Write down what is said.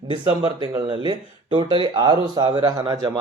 December ತಿಂಗಳಿನಲ್ಲಿ totally 6,000 ಹಣ ಜಮಾ.